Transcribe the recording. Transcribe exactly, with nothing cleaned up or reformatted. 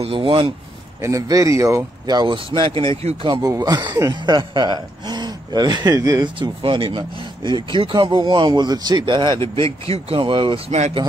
The one in the video, y'all was smacking that cucumber. It's too funny, man. The cucumber one was a chick that had the big cucumber, was smacking her.